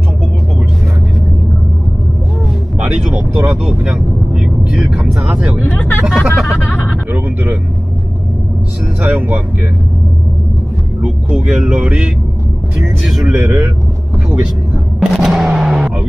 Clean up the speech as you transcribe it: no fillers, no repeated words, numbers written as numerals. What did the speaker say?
엄청 꼬불꼬불 장난 아니네. 말이 좀 없더라도 그냥 이 길 감상하세요 그냥. 여러분들은 신사영과 함께 로코갤러리 딩지순례를 하고 계십니다. 아,